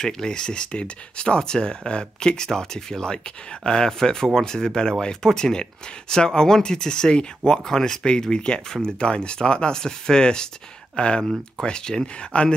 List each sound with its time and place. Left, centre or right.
0.0 s speech: centre